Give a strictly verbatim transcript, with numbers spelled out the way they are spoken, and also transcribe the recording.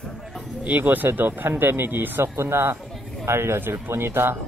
이곳에도 팬데믹이 있었구나 알려줄 뿐이다.